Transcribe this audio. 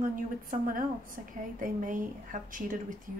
on you with someone else, okay? They may have cheated with you.